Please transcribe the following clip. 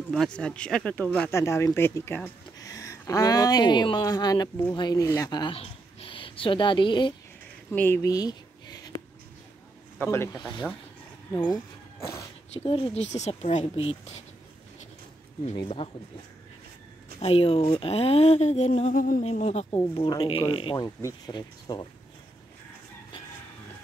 Massage. Ano to ba? Ang daming pedicab. Ay, Siguro tour. Yung mga hanap buhay nila. So, Daddy, maybe. Pabalik na tayo? No. Siguro this is a private. May bakod eh. Ayo, ah, ganon. May mga kubo rin. Angle Point Beach Resort.